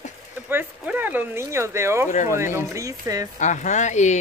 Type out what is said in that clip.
Pues cura a los niños de ojo, de lombrices. Ajá, y